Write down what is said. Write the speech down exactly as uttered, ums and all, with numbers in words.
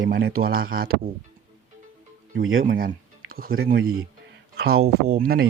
มาในตัวราคาถูก อยู่เยอะเหมือนกัน ก็คือเทคโนโลยี Cloud Foam นั่นเอง.